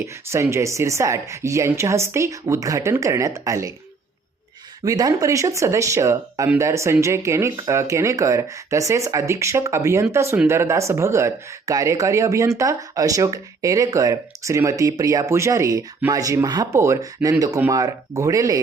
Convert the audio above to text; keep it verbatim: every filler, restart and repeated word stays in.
संजय सिरसाट यांच्या हस्ते उद्घाटन करण्यात आले. विधान परिषद सदस्य आमदार संजय केनिक केनेकर तसेच अधीक्षक अभियंता सुंदरदास भगत, कार्यकारी अभियंता अशोक येरेकर, श्रीमती प्रिया पुजारी, माजी महापौर नंदकुमार घोडेले.